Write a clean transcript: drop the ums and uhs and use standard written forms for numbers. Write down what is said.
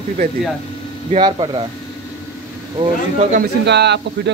त्रिपाठी बिहार पड़ रहा है। और सुपौल का मशीन का आपको वीडियो।